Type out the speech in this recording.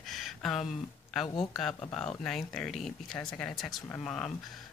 I woke up about 9:30 because I got a text from my mom.